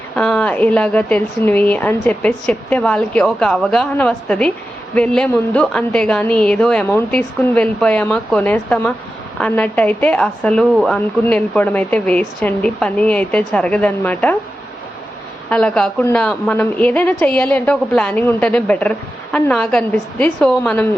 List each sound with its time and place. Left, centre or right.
0.2 s a woman's voice: centre
15.4 s a woman's voice: centre